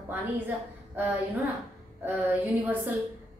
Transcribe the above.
पानी is a you know ना universal.